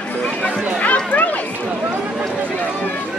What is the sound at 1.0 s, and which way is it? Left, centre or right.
Speech, left.